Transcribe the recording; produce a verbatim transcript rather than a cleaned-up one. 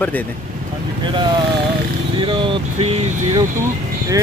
दे दें। हाँ जी, मेरा zero three zero two.